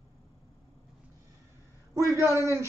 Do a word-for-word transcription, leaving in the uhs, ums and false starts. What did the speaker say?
We've got an